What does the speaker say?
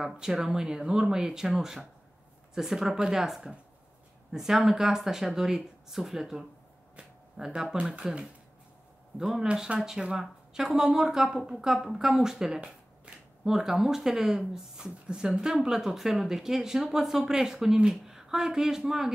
Ce rămâne în urmă e cenușa. Să se prăpădească. Înseamnă că asta și-a dorit sufletul. Dar până când? Domnule, așa ceva. Și acum mor ca muștele. Mor ca muștele, se întâmplă tot felul de chestii și nu poți să oprești cu nimic. Hai că ești mag,